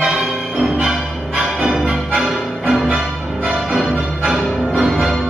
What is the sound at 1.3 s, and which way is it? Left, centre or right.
Music, centre.